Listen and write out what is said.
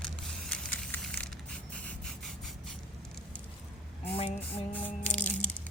Meng meng meng meng.